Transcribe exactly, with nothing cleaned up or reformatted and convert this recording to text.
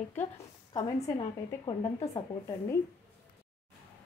Like, కమెంట్సే నాకైతే కొండంత support అండి.